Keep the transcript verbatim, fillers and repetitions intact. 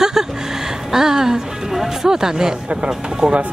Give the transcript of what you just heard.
ああ、そうだね。だからここが。